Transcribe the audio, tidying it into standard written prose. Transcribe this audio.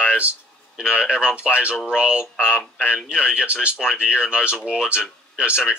You know, everyone plays a role, and, you know, you get to this point of the year and those awards and, you know, semi.